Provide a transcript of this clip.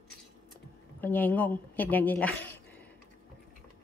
พ่อใหญ่งง เฮ็ดหยังอีกล่ะ